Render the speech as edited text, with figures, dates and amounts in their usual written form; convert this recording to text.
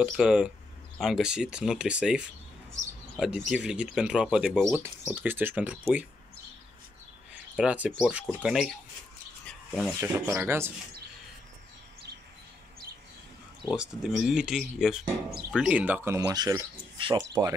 Văd că am găsit NutriSafe, aditiv lichid pentru apă de băut, văd că este și pentru pui, rațe, porci, curcănei. Punem aici așa paragaz. 100 de mililitri, e plin dacă nu mă înșel, așa pare.